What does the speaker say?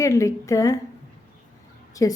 Birlikte.